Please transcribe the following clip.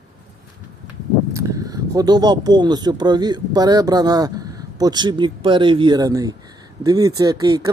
Ходова повністю перебрана, подшипник перевірений. Дивіться, який.